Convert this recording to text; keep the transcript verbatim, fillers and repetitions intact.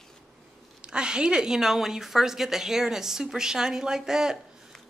I hate it, you know, when you first get the hair and it's super shiny like that.